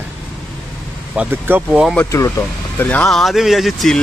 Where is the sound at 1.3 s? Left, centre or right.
Right.